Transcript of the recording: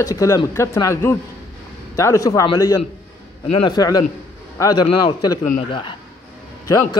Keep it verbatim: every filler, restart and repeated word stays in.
كلام الكابتن عزوز، تعالوا شوفوا عمليا ان أنا فعلا قادر ان أنا اوصلك للنجاح. عشان.